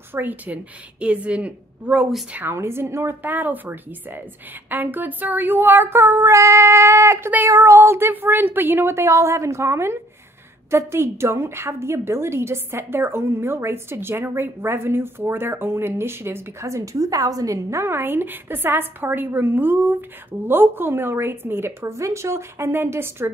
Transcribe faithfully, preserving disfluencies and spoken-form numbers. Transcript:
Creighton? Isn't Rosetown? Isn't North Battleford, he says. And good sir, you are correct! They are all different, but you know what they all have in common? That they don't have the ability to set their own mill rates to generate revenue for their own initiatives, because in two thousand nine, the Sask Party removed local mill rates, made it provincial, and then distributed